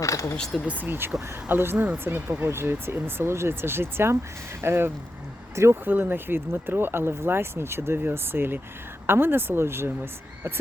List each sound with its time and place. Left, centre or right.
0.0 s speech: left
0.6 s speech: right